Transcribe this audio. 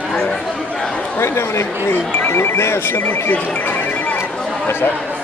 Right now in eighth grade, they have 7 kids in the class. What's that?